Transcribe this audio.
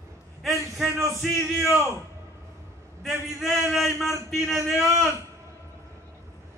El genocidio de Videla y Martínez de Hoz.